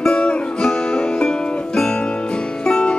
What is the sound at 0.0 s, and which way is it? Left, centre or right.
Music, left.